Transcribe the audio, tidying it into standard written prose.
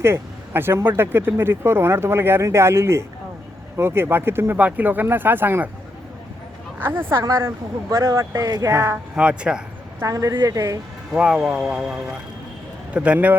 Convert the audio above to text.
Okay, आणि 100% तुम्ही recover होणार, तुम्हाला गॅरंटी आलेली आहे. हो. ओके, बाकी तुम्ही बाकी लोकांना काय सांगणार? असं सांगणार आहे, खूप बरं वाटतंय, घ्या. हां, अच्छा. चांगले रिझल्ट आहे. वा वा वा वा वा, तर धन्यवाद.